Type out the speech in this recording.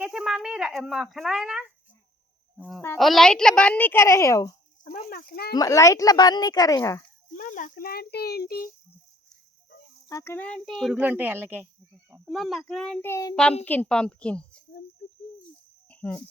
అయితే మామి మఖనా है ना? ఓ లైట్ల బంద్ नहीं करे है. అమ్మ, మఖనా. లైట్ల బంద్ नहीं करे है. అమ్మ, మఖనా అంటే ఏంటి? మఖనా అంటే? పురుగులు ఉంటాయి అలాగే. అమ్మ, మఖనా అంటే ఏంటి? Pumpkin, pumpkin.